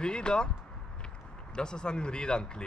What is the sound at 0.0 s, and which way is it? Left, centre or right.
Speech, centre.